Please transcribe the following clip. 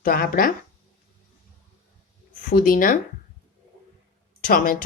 તો આપણા ફુદીના, ટોમેટો.